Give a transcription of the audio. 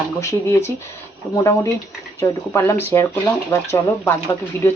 বসিয়ে দিয়েছি। তো মোটামুটি যতটুকু পারলাম শেয়ার করলাম। এবার চলো বাদ বাকি ভিডিও।